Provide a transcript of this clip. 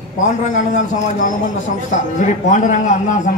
పాండురంగ అన్నదాన సమాజం అనుబంధ సంస్థ. శ్రీ పాండురంగ అన్నదాన.